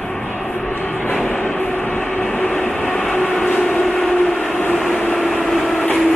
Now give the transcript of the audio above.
(no speech)